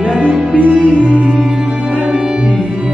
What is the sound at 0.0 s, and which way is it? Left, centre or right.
Music, right.